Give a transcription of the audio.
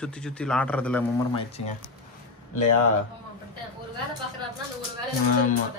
சுற்றி சுற்றி ஆடுறதுல மும்முரமாயிடுச்சுங்க இல்லையா? ஒரு வேலை பாக்குறாருன்னா அந்த ஒரு வேலை. ஆமாம்.